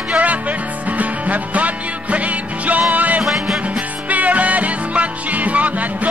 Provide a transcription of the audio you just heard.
Your efforts have brought you great joy when your spirit is munching on that.